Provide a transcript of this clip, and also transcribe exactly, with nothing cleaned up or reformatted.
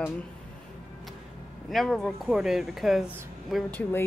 Um, never recorded because we were too late.